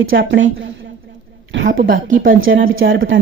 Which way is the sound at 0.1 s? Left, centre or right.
Right.